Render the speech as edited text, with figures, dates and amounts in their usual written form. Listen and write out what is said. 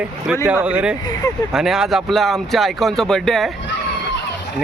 रित्या वगैरे. आणि आज आपला आमच्या आयकॉनचा बर्थडे आहे.